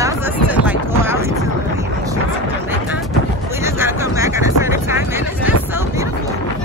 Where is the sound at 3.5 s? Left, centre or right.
Centre.